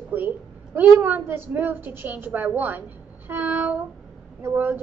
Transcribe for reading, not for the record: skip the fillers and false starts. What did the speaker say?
We want this move to change by 1. How in the world